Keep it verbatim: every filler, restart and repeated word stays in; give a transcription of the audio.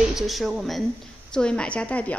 就是我们作为买家代表。